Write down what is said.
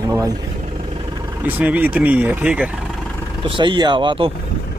लो भाई, इसमें भी इतनी ही है, ठीक है, तो सही है हवा तो।